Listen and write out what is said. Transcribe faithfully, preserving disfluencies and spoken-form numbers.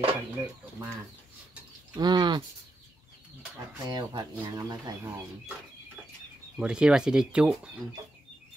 ผักเลอะออกมา อืม ผักแพรวผักอหย่างเอามาใส่หอม บ่ได้คิดว่าสิได้จุ อืม